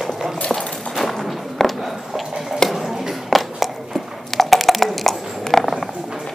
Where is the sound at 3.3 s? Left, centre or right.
Centre.